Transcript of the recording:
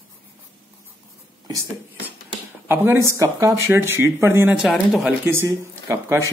इस तरीके से। अब अगर इस कप का आप शेड शीट पर देना चाह रहे हैं तो हल्के से कप का।